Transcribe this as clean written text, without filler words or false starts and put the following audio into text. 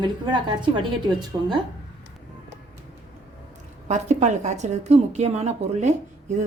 லிக்விடாக காய்ச்சி வடிகட்டி வச்சுக்கோங்க. பருத்திப்பால் காய்ச்சறதுக்கு முக்கியமான பொருளே இது.